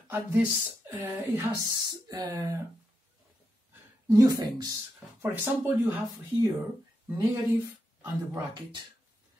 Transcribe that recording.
At this, it has new things. For example, you have here negative and the bracket.